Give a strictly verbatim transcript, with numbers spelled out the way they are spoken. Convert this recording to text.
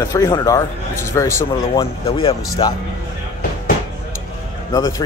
A three hundred R, which is very similar to the one that we have in stock. Another three.